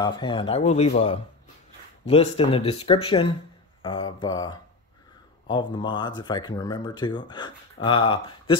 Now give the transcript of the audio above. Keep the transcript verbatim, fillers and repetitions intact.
Offhand, I will leave a list in the description of uh, all of the mods if I can remember to. Uh, this